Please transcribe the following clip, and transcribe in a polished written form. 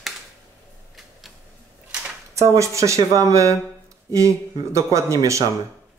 Całość przesiewamy i dokładnie mieszamy.